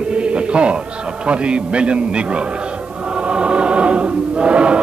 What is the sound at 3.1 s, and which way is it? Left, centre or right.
Choir, right.